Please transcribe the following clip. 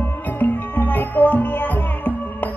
ทำไมกลัวเมียไง มัน